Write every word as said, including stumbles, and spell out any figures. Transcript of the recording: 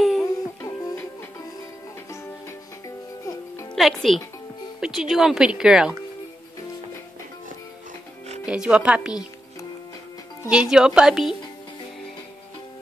Lexi, what you doing, pretty girl? There's your puppy. There's your puppy.